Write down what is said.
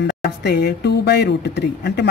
రాస్తే 2/√3 అంటే.